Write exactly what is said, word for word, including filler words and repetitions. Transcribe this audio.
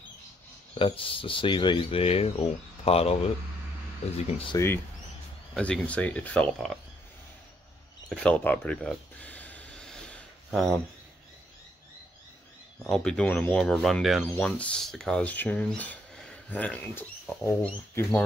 That's the C V there, or part of it. As you can see, as you can see, it fell apart. It fell apart pretty bad. Um, I'll be doing a more of a rundown once the car's tuned, and I'll give my